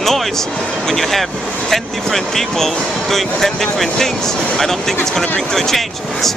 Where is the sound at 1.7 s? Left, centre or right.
Centre.